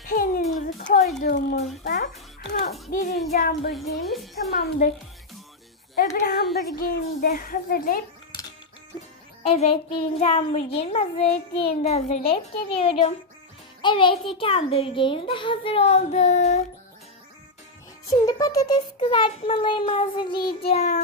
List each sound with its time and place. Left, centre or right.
0.0 s a sound: left
1.2 s speech: left
4.1 s a woman's voice: centre
4.5 s speech: left
6.1 s speech: left
9.4 s a child's voice: left
18.1 s a child's voice: centre